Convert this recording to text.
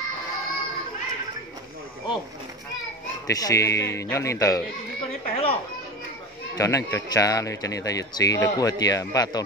Tiam sis nyob li ntawm cov neej cov tsav los cov niam tais yawm txiv lawv kuj hais tias npaj tau.